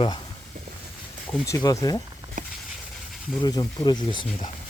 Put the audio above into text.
곰취밭에 물을 좀 뿌려 주겠습니다.